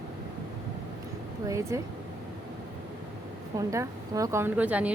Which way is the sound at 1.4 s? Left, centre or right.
Centre.